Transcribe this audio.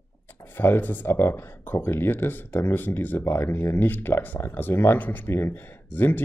Falls es aber korreliert ist, dann müssen diese beiden hier nicht gleich sein. Also in manchen Spielen sind die